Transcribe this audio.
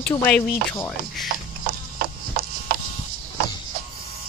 To my recharge.